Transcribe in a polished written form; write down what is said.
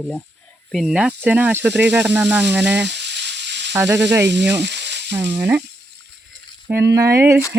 പിന്നെ അച്ഛൻ ആശുപത്രിയിൽ കിടന്നു, അങ്ങനെ അതൊക്കെ കഴിഞ്ഞു. അങ്ങനെ എന്നാൽ.